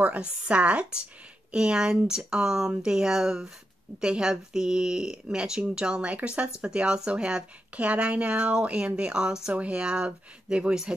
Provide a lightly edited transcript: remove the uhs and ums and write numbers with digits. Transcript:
A set, and they have the matching gel and lacquer sets, but they also have cat eye now, and they also have, they've always had